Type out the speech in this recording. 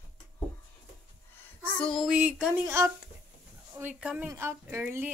So we coming out early.